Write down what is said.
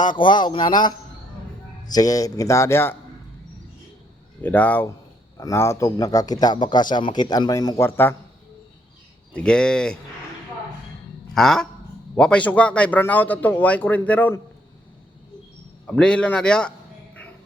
Kuha og nana. Sige, kita diha. Sige daw. Tanaw tog nakakita ba ka sa makitaan ba nimong kwarta? Sige. Ha? Wa pay suga kay brown out ato, way kuryente ron. Ablihi lang na diha.